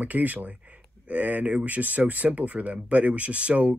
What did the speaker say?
Occasionally. And it was just so simple for them, but it was just so